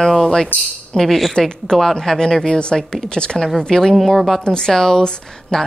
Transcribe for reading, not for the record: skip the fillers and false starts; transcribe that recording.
Like maybe if they go out and have interviews, like just kind of revealing more about themselves, not